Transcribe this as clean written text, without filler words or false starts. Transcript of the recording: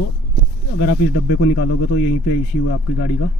अगर आप इस डब्बे को निकालोगे तो यहीं पे ECU है आपकी गाड़ी का।